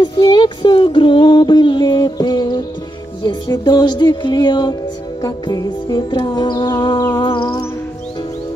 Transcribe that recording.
Снег сугробы лепит, если дождик льет, как из ведра.